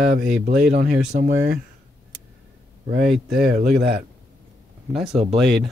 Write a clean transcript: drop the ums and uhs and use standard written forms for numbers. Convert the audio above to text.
Have a blade on here somewhere. Right there. Look at that. Nice little blade.